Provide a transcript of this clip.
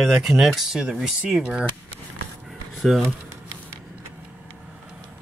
That connects to the receiver. So.